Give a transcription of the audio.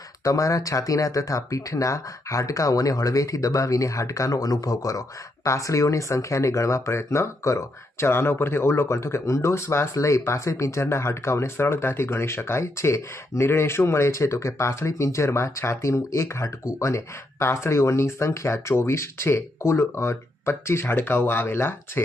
તમારા છાતીના તથા પીઠના હાડકાઓને હળવેથી દબાવીને હાડકાનો અનુભવ કરો. પાંસળીઓની સંખ્યાને ગણવા પ્રયત્ન કરો. ચાલો, આના ઉપરથી અવલોકન, તો કે ઊંડો શ્વાસ લઈ પાંસળી પિંજરના હાડકાઓને સરળતાથી ગણી શકાય છે. નિર્ણય શું મળે છે? તો કે પાંસળી પિંજરમાં છાતીનું એક હાડકું અને પાંસળીઓની સંખ્યા 24 છે. કુલ 25 હાડકાઓ આવેલા છે.